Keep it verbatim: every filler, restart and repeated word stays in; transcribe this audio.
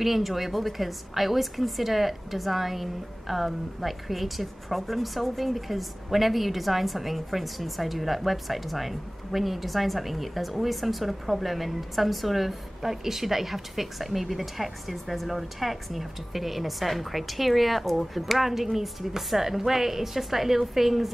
Really enjoyable because I always consider design um, like creative problem solving, because whenever you design something, for instance, I do like website design. When you design something, you, there's always some sort of problem and some sort of like issue that you have to fix. Like maybe the text is, there's a lot of text and you have to fit it in a certain criteria, or the branding needs to be the certain way. It's just like little things.